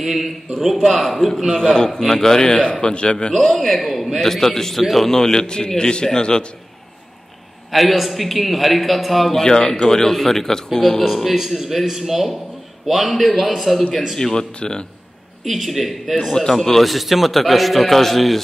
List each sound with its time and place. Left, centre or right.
0.0 s a man's voice: centre
1.5 s a man's voice: centre
3.3 s a man's voice: centre
7.7 s a man's voice: centre
9.4 s a man's voice: centre
14.1 s speech: centre
15.4 s a man's voice: centre